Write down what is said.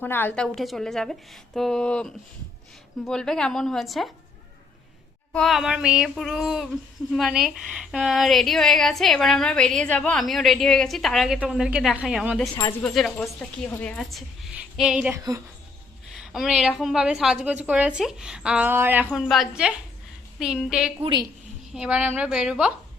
এখন আলতা উঠে চলে যাবে, তো বলবে কেমন হয়েছে। দেখো আমার মেয়ে পুরো মানে রেডি হয়ে গেছে, এবার আমরা বেরিয়ে যাব। আমিও রেডি হয়ে গেছি। তার আগে তোমাদেরকে দেখাই আমাদের সাজগোজের অবস্থা কি হয়ে আছে। এই দেখো আমরা এরকমভাবে সাজগোজ করেছি। আর এখন বাজছে 3:20, এবার আমরা বেরোবো।